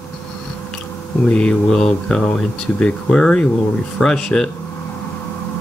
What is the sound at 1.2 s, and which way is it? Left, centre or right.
Speech, centre.